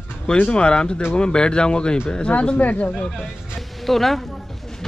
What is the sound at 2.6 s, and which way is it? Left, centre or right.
Speech, left.